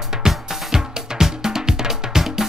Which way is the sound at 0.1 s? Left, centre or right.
Centre.